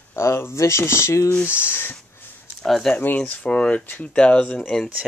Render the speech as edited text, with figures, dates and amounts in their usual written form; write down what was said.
Vicious Shoes. That means for 2010.